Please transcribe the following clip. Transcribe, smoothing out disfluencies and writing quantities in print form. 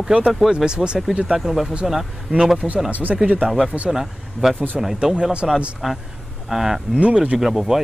Qualquer outra coisa, mas se você acreditar que não vai funcionar, não vai funcionar. Se você acreditar, vai funcionar, vai funcionar. Então, relacionados a números de Grabovoi,